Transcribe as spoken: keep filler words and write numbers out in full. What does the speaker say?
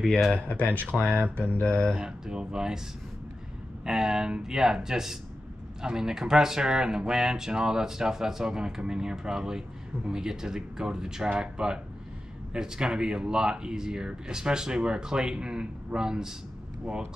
A, a bench clamp and uh... Yeah, the old vise. And yeah, just, I mean, the compressor and the winch and all that stuff, that's all gonna come in here probably when we get to the go to the track, but it's gonna be a lot easier, especially where Clayton runs, well,